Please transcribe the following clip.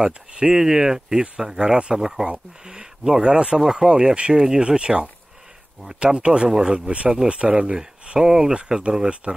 Синяя и гора Самохвал. Но гора Самохвал я все ее не изучал. Там тоже может быть, с одной стороны солнышко, с другой стороны.